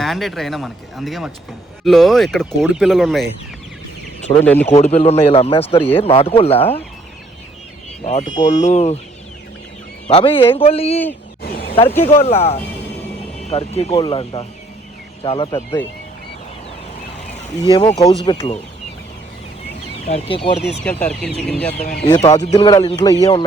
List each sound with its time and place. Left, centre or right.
0.0 s speech: centre
4.7 s speech: left
8.0 s speech: left
10.1 s speech: centre
12.0 s speech: left
17.6 s speech: centre
20.1 s speech: left
20.8 s speech: centre
22.1 s speech: centre